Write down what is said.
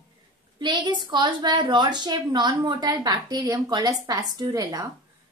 Plague is caused by a rod-shaped non-motile bacterium called as Pasteurella.